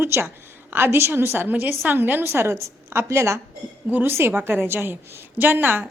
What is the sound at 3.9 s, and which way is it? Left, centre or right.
A woman's voice, right.